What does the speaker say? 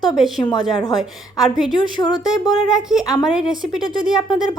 বেশি মজার হয়। আর ভিডিওর শুরুতেই বলে রাখি, আমার এই রেসিপিটা যদি আপনাদের